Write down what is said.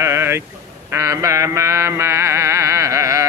Mama.